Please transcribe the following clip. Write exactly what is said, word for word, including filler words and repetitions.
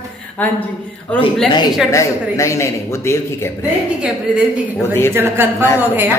हाँ जी, और वो black T shirt नहीं नहीं नहीं नहीं, वो देव की कैपरी, देव की कैपरी, देव की कैपरी। चलो कंफर्म हो गया।